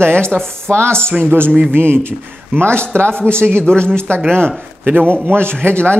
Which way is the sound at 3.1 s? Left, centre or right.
Left.